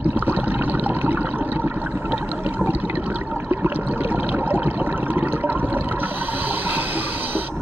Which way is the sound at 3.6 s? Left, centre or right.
Right.